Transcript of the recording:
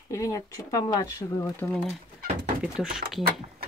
Или нет, чуть помладше вывод у меня петушки.